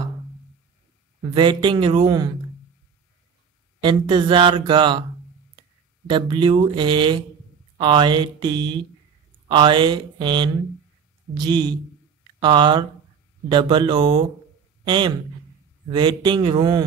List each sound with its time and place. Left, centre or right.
1.3 s speech: centre
3.8 s speech: centre
6.0 s speech: centre